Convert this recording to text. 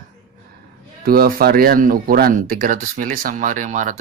Dua varian ukuran 300 ml sama 500.